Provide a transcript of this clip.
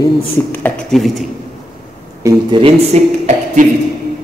Intrinsic activity، intrinsic activity.